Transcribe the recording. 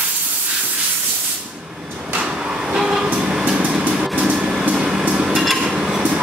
(no speech)